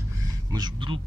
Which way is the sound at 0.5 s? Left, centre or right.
Centre.